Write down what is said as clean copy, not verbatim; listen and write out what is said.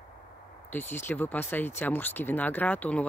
То есть, если вы посадите амурский виноград, он у